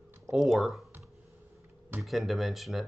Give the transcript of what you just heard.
Or you can dimension it.